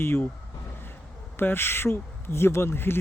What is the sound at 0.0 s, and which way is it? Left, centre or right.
Speech, left.